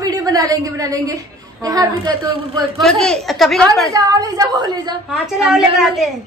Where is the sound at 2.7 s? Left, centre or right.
Centre.